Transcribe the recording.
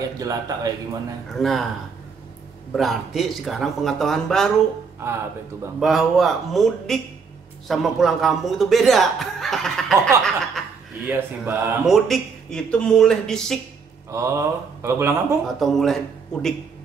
Jelata kayak gimana. Nah, berarti sekarang pengetahuan baru. Apa itu, Bang? Bahwa mudik sama pulang kampung itu beda. Iya sih, Bang. Mudik itu mulai disik. Oh, kalau pulang kampung? Atau mulai udik.